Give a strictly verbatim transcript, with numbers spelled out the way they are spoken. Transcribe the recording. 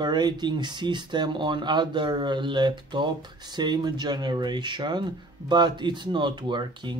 Operating system on other laptop, same generation, but it's not working.